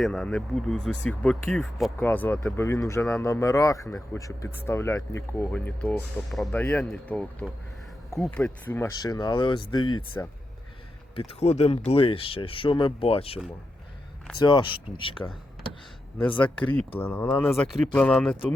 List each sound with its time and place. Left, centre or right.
0.0 s speech: centre
11.1 s speech: left
16.4 s speech: centre